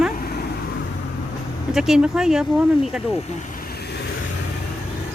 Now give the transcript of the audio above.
มันจะกินไม่ค่อยเยอะเพราะว่ามันมีกระดูกไง